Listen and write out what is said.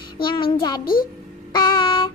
Yang menjadi